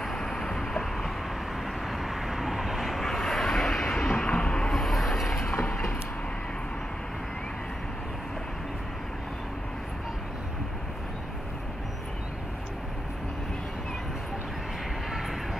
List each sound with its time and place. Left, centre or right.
0.0 s vehicle: centre
4.1 s a sound: centre
4.7 s vehicle: centre